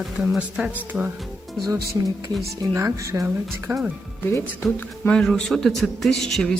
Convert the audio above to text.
Мистецтва зовсім якийсь інакший, але цікавий. Дивіться, тут майже усюди це.